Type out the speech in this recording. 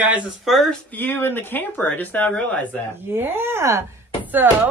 Guys, first view in the camper. I just now realized that. Yeah. So.